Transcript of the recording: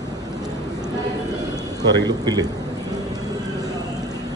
കറിയിൽ ഉപ്പില്ലേ?